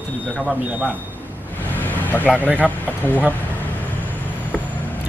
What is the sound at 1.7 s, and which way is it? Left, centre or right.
Vehicle, left.